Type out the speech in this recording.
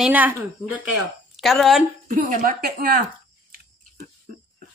Nina. Hindot kayo. Karon. Nabakit nga.